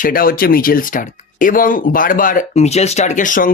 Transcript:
সেটা হচ্ছে Mitchell Starc. এবং বারবার মিচেল স্টার্কের সঙ্গে।